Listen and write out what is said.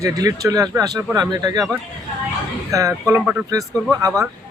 যে ডিলিট চলে আসবে। আসার পর আমি এটাকে আবার কলম বাটন প্রেস করব, আবার।